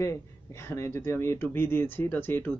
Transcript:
এখানে যদি আমি A to B দিয়েছি, এটা হচ্ছে এ টু।